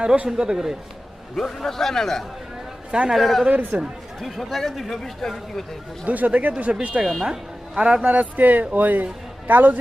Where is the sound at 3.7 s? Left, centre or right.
Right.